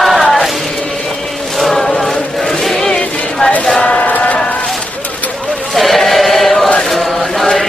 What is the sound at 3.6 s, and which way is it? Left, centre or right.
Chant, centre.